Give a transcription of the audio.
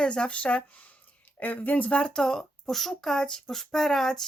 Zawsze, więc warto poszukać, poszperać.